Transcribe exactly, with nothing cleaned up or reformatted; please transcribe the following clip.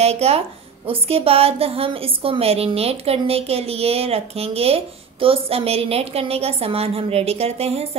जाएगा। उसके बाद हम इसको मैरिनेट करने के लिए रखेंगे। तो मैरिनेट करने का सामान हम रेडी करते हैं।